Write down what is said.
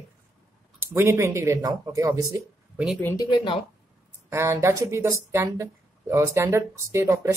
We need to integrate now. Okay, obviously we need to integrate now, and that should be the standard state of pressure.